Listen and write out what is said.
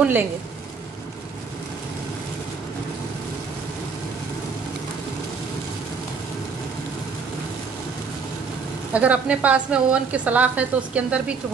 भून लेंगे। अगर अपने पास में ओवन के सलाख है तो उसके अंदर भी।